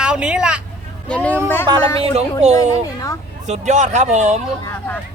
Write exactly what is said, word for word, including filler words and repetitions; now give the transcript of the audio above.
ราวนี้ล่ะ อย่าลืมแวะ บารมีหลวงปู่ มาอุดหนุนด้วยนะนี่เนาะ สุดยอดครับผม นะคะ